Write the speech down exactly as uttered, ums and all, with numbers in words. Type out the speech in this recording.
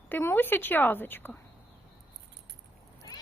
Ти Муся чи Азочка?